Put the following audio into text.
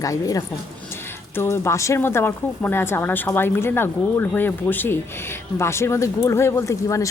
গাইবে, এরকম। তো বাসের মধ্যে আমার খুব মনে আছে, আমরা সবাই মিলে না গোল হয়ে বসে, বাসের মধ্যে গোল হয়ে বলতে কি মানে।